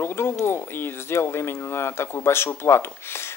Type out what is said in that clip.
Друг к другу и сделал именно такую большую плату.